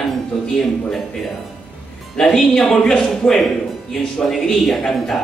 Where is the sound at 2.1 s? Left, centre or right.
Centre.